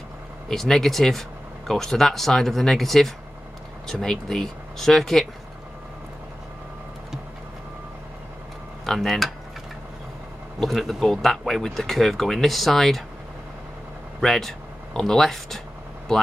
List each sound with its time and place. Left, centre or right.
0.5 s speech: centre
8.8 s speech: centre
10.6 s speech: centre
14.2 s speech: centre